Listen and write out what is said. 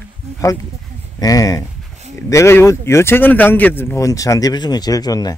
예. 내가 요 최근에 단계 본 잔디비 중에 제일 좋네.